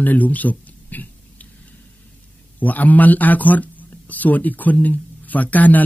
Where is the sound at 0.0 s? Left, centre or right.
Left.